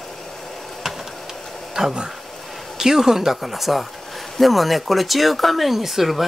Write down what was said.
多分。9分だからさ。でもね、これ中華麺にする場合。